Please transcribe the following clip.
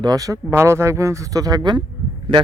দর্শক ভালো থাকবেন, সুস্থ থাকবেন।